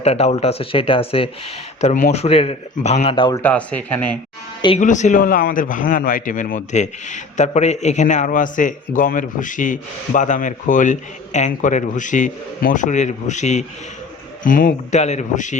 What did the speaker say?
ডাউলটা আছে সেটা আছে, তারপর মসুরের ভাঙা ডাউলটা আছে এখানে। এইগুলো ছিল হলো আমাদের ভাঙানো আইটেমের মধ্যে। তারপরে এখানে আরও আছে গমের ভুসি, বাদামের খোল, অ্যাঙ্করের ভুসি, মসুরের ভুসি, মুগ ডালের ভুসি।